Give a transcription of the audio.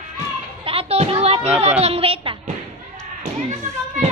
Satu, dua, tiga, pegang beta.